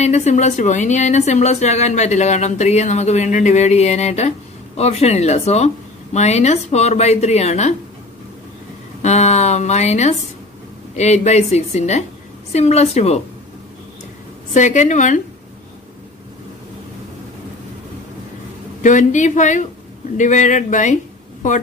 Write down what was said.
അതിന്റെ simplest form. ഇനി അതിനെ സിംപ്ലസ്റ്റ് ആക്കാൻ പറ്റില്ല, കാരണം 3 നമുക്ക് വീണ്ടും ഡിവൈഡ് ചെയ്യാനായിട്ട് ഓപ്ഷൻ ഇല്ല. സോ -4/3 ആണ് -8/6-ന്റെ simplest form. Second one, 25 divided by 40.